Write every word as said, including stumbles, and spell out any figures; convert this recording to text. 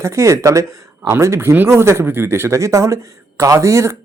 থাকে, তাহলে আমরা যদি ভিনগ্রহ থেকে পৃথিবীতে এসে থাকি, তাহলে কাদের?